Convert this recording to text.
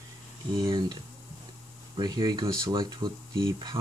And right here you're going to select what the